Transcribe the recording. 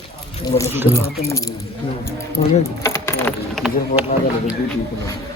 কিসের পর না গেলে।